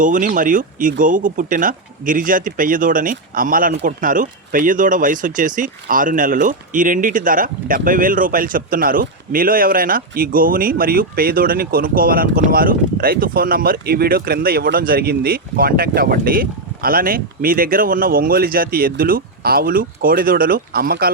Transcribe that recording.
గోవుని మరియు ఈ గోవుకు పుట్టిన గిరిజాతి పెయ్యదూడని అమ్మాలనుకుంటున్నారు. పెయ్యదూడ వయసు వచ్చేసి 6 నెలలు. ఈ రెండింటి ధర 70,000 రూపాయలు చెప్తున్నారు. మీలో ఎవరైనా ఈ గోవుని మరియు పెయ్యదూడని కొనుక్కోవాలనుకున్న వారు రైతు ఫోన్ నంబర్ ఈ వీడియో క్రింద ఇవ్వడం జరిగింది, కాంటాక్ట్ అవ్వండి. అలానే మీ దగ్గర ఉన్న ఒంగోలు జాతి ఎద్దులు, ఆవులు, కోడిదూడలు అమ్మకాలు.